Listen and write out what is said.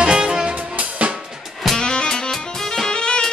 (no speech)